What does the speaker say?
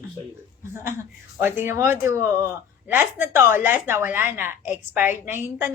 Sa'yo. O, tingnan mo, tingnan mo. Oh. Last na to, last na, wala na. Expired na yung tanong.